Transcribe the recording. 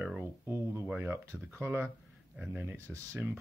Ferrule all the way up to the collar, and then it's a simple